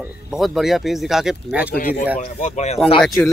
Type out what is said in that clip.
बहुत बढ़िया पेस दिखा के मैच को जीत गया। बहुत बढ़िया।